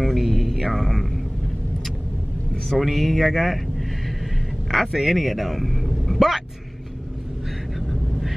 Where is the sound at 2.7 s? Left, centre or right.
Centre.